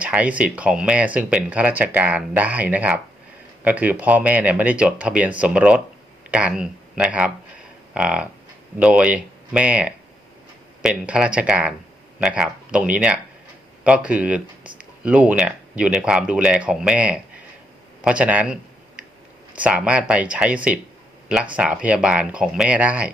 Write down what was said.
ใช้สิทธิ์ของแม่ซึ่งเป็นข้าราชการได้นะครับ ก็คือพ่อแม่เนี่ยไม่ได้จดทะเบียนสมรสกันนะครับ โดยแม่ เป็นข้าราชการนะครับ ตรงนี้เนี่ย ก็คือ ลูกเนี่ยอยู่ในความดูแลของแม่ เพราะฉะนั้น สามารถไปใช้สิทธิ์รักษาพยาบาลของแม่ได้